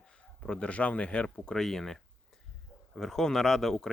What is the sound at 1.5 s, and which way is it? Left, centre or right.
Speech, centre.